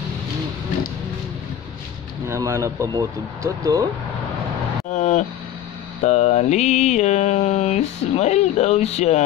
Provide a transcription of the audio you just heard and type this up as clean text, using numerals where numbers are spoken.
Naman na pamutudtod, oh. Talia, smile daw siya.